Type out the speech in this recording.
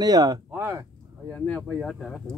Ya. Oh, ini apa ya ada.